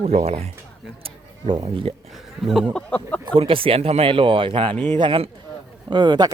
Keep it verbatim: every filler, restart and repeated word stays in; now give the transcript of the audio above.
หล่ออะไร หล่ออีกอะลุงคนเกษียณทำไมหล่อขนาดนี้ถ้างั้น เออถ้า